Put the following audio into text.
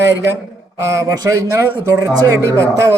ആയിരിക്കാം. പക്ഷേ ഇങ്ങനെ തുടർച്ചയായിട്ട് ഈ 10